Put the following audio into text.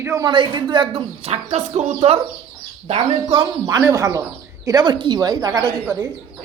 Video মানে কিন্তু একদম ঝাক্কাস কবুতর, দামে কম মানে ভালো। এটা আবার কি ভাই, টাকাটা কি করে?